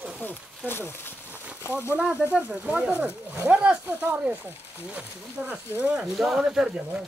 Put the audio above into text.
درد. بلند درد. درد. درست تاریخ. درست. اینا درد.